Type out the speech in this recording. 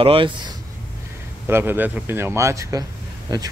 Faróis, trava eletropneumática,